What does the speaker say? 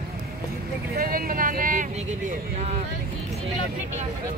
जीतने के लिए। रन बनाना है। जीतने के लिए।